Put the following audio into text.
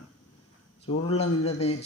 ചൂടുള്ള നിന്റെ.